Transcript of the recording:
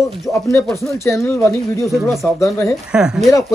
जो अपने personal channel वाली वीडियो से थोड़ा सावधान रहे। मेरा।